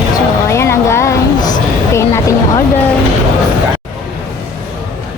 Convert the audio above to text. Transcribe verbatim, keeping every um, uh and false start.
So, ayan lang guys. Tingnan natin yung order.